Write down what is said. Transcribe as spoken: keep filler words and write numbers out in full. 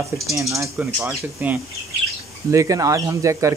सकते हैं ना इसको निकाल सकते हैं। लेकिन आज हम चेक कर।